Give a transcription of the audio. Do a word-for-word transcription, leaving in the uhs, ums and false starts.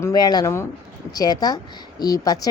సమ్మేళనం చేత ఈ పచ్చడి.